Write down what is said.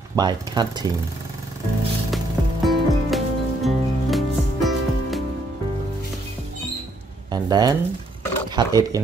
By cutting. And then cut it in.